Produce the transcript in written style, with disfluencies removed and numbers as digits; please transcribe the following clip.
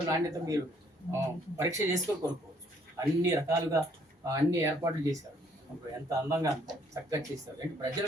నాణ్యత మీరు పరీక్ష చేసుకొని కొనుక్కోవచ్చు. అన్ని రకాలుగా అన్ని ఏర్పాట్లు చేశారు. అప్పుడు ఎంత అందంగా చక్కగా చేశారు. అంటే ప్రజల.